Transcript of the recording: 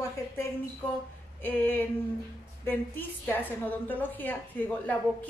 Técnico en dentistas, en odontología, si digo la boquilla.